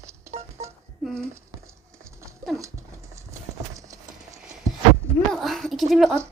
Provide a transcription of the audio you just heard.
Tamam. Bunu ikide bir at.